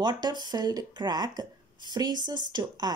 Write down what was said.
Water-filled crack freezes to